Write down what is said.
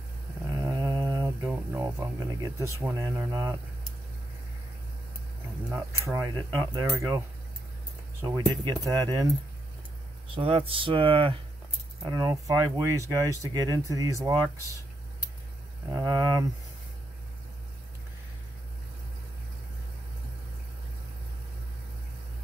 I don't know if I'm going to get this one in or not. I've not tried it. Oh, there we go. So we did get that in. So that's, I don't know, 5 ways, guys, to get into these locks.